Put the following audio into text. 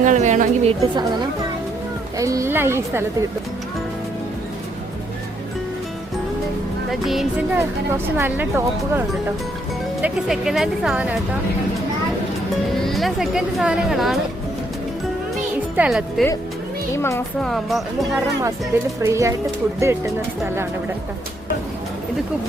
നിങ്ങൾ വേണമെങ്കിൽ വീട്ടിൽ സാധനം എല്ലാം ഈ സ്ഥലത്ത് കിട്ടും. ജീൻസിന്റെ കുറച്ച് നല്ല ടോപ്പുകളുണ്ട് കേട്ടോ. ഇതൊക്കെ സെക്കൻഡ് ഹാൻഡ് സാധനം കേട്ടോ. എല്ലാം സെക്കൻഡ് സാധനങ്ങളാണ്. ഈ സ്ഥലത്ത് ഈ മാസം ആകുമ്പോൾ മുഹറം മാസത്തിൽ ഫ്രീ ആയിട്ട് ഫുഡ് കിട്ടുന്ന ഒരു സ്ഥലമാണ് ഇവിടെ കേട്ടോ. ഇത്.